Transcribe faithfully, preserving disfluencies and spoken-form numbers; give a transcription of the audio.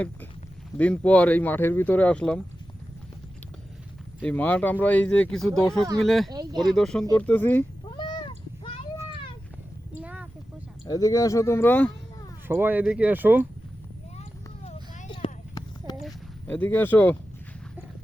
দিন পর এই মাঠের ভিতরে আসলাম। এই মাঠ আমরা এই যে কিছু দর্শক মিলে পরিদর্শন করতেছি। এদিকে আসো তোমরা সবাই, এদিকে এসো, এদিকে এসো।